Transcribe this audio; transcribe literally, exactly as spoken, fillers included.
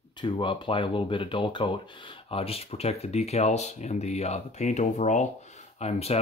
to uh, apply a little bit of Dullcote uh, just to protect the decals and the, uh, the paint overall. I'm satisfied.